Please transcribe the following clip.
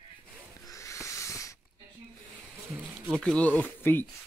Look at the little feet.